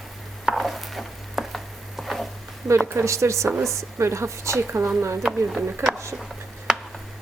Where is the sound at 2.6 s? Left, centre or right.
Right.